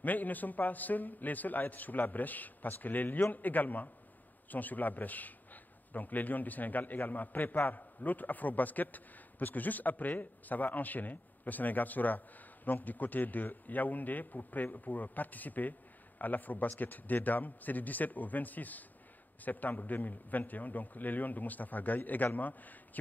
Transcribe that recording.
Mais ils ne sont pas les seuls à être sur la brèche, parce que les Lions également sont sur la brèche. Donc les Lions du Sénégal également préparent l'autre Afrobasket, parce que juste après, ça va enchaîner. Le Sénégal sera donc du côté de Yaoundé pour participer à l'Afrobasket des dames. C'est du 17 au 26 septembre 2021. Donc les Lions de Moustapha Gaye également qui